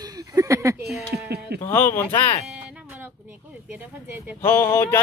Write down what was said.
Hau mus ntxhais. Hau cov.